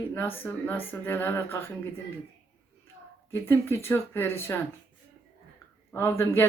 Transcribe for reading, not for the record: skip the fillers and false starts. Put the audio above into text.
Nasıl, nasıl değil, hele kalkayım gideyim dedim. Gittim ki çok perişan. Aldım.